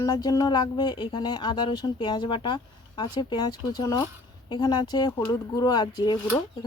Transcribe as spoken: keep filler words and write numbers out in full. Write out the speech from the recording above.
রান্নার জন্য লাগবে এখানে আদা রসুন পেঁয়াজ বাটা আছে, পেঁয়াজ কুচোনো, এখানে আছে হলুদ গুঁড়ো আর জিরে গুঁড়ো।